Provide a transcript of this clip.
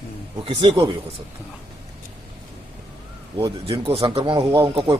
वो किसी को भी हो सकता है। वो जिनको संक्रमण हुआ उनका कोई।